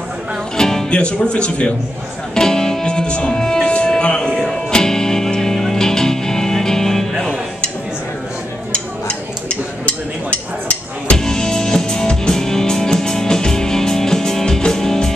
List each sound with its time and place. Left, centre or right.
0.6 s music: centre
0.8 s speech: left
2.3 s music: centre
8.7 s tick-tock: left
11.1 s music: centre